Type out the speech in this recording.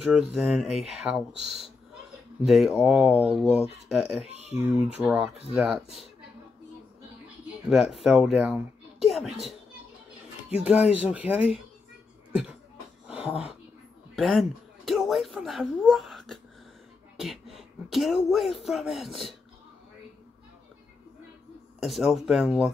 Than a house. They all looked at a huge rock that fell down. Damn it! You guys okay? Huh? Ben, get away from that rock! Get away from it! As Elf Ben looked